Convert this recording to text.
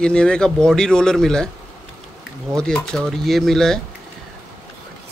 ये नेवे का body roller मिला है, बहुत ही अच्छा। और ये मिला है।